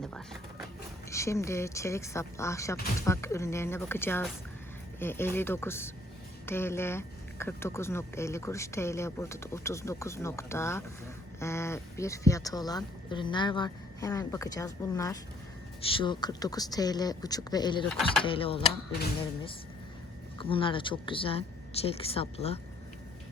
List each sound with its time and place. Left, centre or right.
1.1 s speech: centre
20.4 s speech: centre